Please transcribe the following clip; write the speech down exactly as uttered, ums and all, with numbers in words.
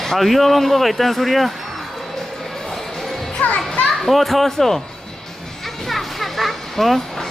아, 위험한 거가 있다는 소리야? 다 왔어? 어, 다 왔어. 아빠, 봐봐. 어?